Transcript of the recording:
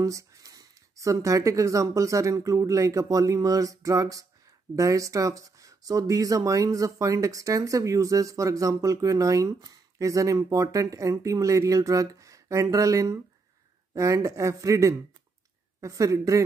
Synthetic examples are include like polymers, drugs, dyestuffs. So these amines find extensive uses. For example, quinine is an important anti-malarial drug, adrenaline and ephedrine.